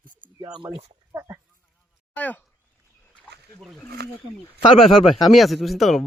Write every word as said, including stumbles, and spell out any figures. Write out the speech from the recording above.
পারবাই পারবাই, আমি আছি, তুমি চিন্তা করো।